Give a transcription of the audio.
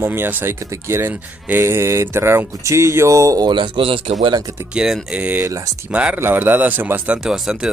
Momias ahí que te quieren enterrar un cuchillo o las cosas que vuelan que te quieren lastimar. La verdad hacen bastante, bastante.